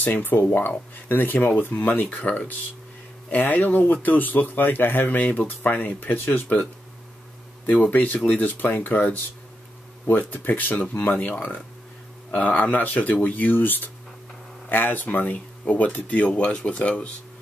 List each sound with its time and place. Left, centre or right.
0.0 s speech: left
7.6 s speech: left